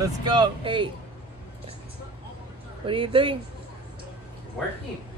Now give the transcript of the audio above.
Let's go. Hey, what are you doing? Working.